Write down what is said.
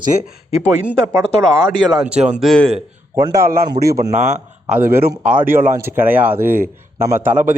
இப்போ இந்த படத்தோட ஆடியோ லான்ச்சை வந்து கொண்டாடலான்னு முடிவு பண்ணால் அது வெறும் ஆடியோ லான்ச் கிடையாது. நம்ம தளபதி.